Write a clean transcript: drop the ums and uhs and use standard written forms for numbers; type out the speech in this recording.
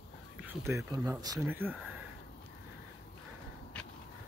Beautiful day up on Mount Seneca.